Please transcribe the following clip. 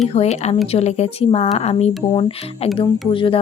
হয়ে আমি চলে গেছি, মা, আমি, বোন একদম পুজো।